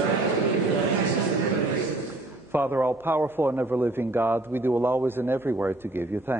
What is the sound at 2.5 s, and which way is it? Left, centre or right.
A man's voice, right.